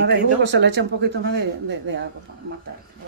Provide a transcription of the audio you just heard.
De jugo se le echa un poquito más de agua para matar.